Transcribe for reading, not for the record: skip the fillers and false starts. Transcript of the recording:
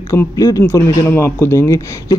Complete information हम आपको देंगे। लेकिन